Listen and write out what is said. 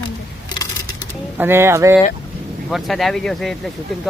અને હવે વરસાદ આવી ગયો છે એટલે શૂટિંગ.